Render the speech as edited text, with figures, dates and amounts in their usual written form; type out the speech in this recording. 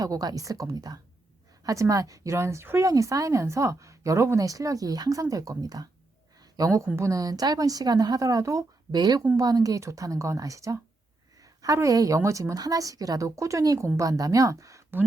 시행착오가 있을 겁니다. 하지만 이런 훈련이 쌓이면서 여러분의 실력이 향상될 겁니다. 영어 공부는 짧은 시간을 하더라도 매일 공부하는 게 좋다는 건 아시죠? 하루에 영어 지문 하나씩이라도 꾸준히 공부한다면